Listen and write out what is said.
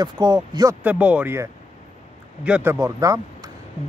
Göteborg, Göteborg, da?